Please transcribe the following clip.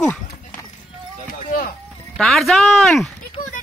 Tarzan.